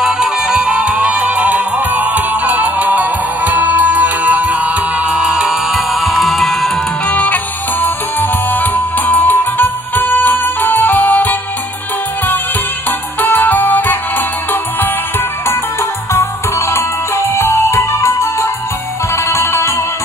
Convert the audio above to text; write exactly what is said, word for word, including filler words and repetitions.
ละนา